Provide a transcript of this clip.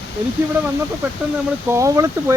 എനിക്കിവിടെ വന്നപ്പോൾ പെട്ടെന്ന് നമ്മൾ കോവളത്ത് പോയ